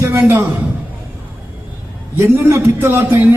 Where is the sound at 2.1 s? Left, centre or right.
Right.